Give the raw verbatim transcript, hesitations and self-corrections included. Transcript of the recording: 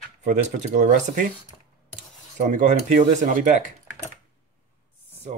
for this particular recipe. So let me go ahead and peel this and I'll be back. So